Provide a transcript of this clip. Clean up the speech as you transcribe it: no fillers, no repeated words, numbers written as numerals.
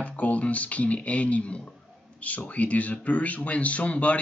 Golden skin anymore, so he disappears when somebody.